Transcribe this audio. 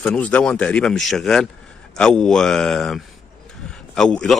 الفانوس دون تقريبا مش شغال أو اضاءه.